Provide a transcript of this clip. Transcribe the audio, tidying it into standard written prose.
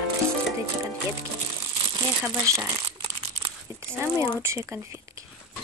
Вот эти конфетки, я их обожаю. Это самые лучшие конфетки.